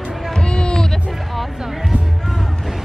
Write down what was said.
Ooh, this is awesome.